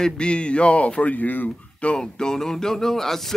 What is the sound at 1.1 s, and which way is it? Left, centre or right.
Speech, left.